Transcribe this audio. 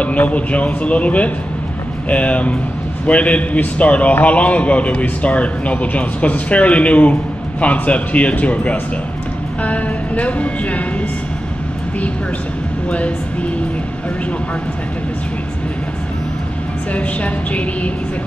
Noble Jones a little bit. Where did we start, or how long ago did we start Noble Jones? Because it's a fairly new concept here to Augusta. Noble Jones, the person, was the original architect of the streets in Augusta. So Chef JD, he's a